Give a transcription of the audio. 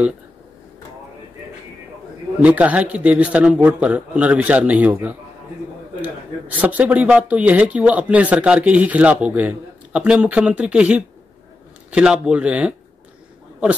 ने कहा है कि देवस्थानम बोर्ड पर पुनर्विचार नहीं होगा। सबसे बड़ी बात तो यह है कि वो अपने सरकार के ही खिलाफ हो गए हैं, अपने मुख्यमंत्री के ही खिलाफ बोल रहे हैं। और।